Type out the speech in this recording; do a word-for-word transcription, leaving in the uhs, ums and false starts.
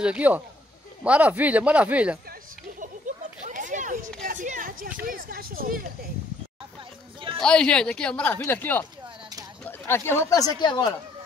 Aqui, ó. Maravilha, maravilha. Aí, gente, aqui, ó, maravilha aqui, ó. Aqui eu vou pra essa aqui agora.